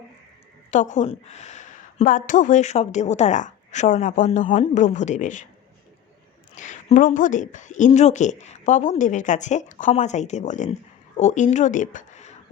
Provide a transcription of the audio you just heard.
তখন বাধ্য হয়ে সব দেবতারা শরণাপন্ন হন ব্রহ্মদেবের। ব্রহ্মদেব ইন্দ্রকে পবনদেবের কাছে ক্ষমা চাইতে বলেন ও ইন্দ্রদেব।